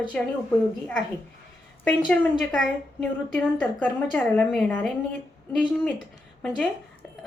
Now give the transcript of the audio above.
आणि उपयोगी आहे. पेन्शन म्हणजे काय? निवृत्तीनंतर कर्मचाऱ्याला मिळणारे नियमित म्हणजे.